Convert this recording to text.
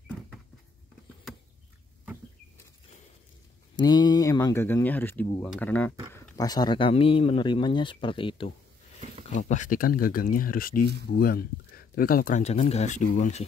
Ini emang gagangnya harus dibuang karena pasar kami menerimanya seperti itu. Kalau plastikan gagangnya harus dibuang. Tapi kalau keranjangan nggak harus dibuang sih.